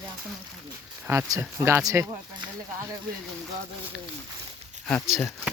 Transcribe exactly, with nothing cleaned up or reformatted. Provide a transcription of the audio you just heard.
আচ্ছা, গাছে। আচ্ছা।